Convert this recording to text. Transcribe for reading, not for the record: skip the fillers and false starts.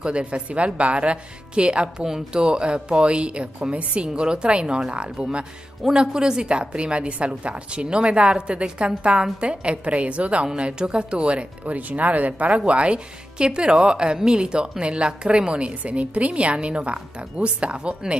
Del Festivalbar, che appunto poi come singolo trainò l'album. Una curiosità prima di salutarci: il nome d'arte del cantante è preso da un giocatore originario del Paraguay che però militò nella Cremonese nei primi anni 90, Gustavo.